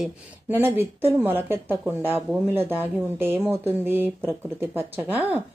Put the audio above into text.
నాన్న విత్తులు మొలకెత్తకుండా భూమిలో దాగి ఉంటే ఏమవుతుంది? ప్రకృతి పచ్చగా.